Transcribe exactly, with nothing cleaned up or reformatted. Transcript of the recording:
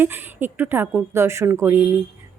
একটু ঠাকুর দর্শন করিয়ে নিই।